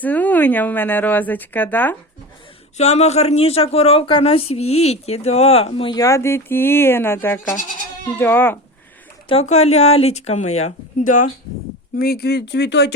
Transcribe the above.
Красуня в мене розочка, да? Сама гарніша коровка на світі, да. Моя дитина така. Да. Така лялечка моя, да. Мій цвіточок.